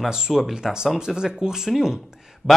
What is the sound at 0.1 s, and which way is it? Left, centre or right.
Speech, centre.